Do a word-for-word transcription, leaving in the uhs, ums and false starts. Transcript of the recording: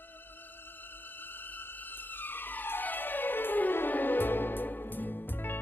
(no speech)